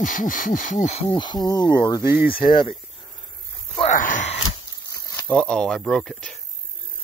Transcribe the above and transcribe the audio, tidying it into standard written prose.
Are these heavy? Uh-oh, I broke it.